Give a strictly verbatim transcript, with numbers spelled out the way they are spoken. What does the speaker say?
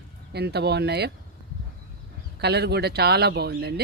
ఎంత బాగున్నాయో, కలర్ కూడా చాలా బాగుందండి.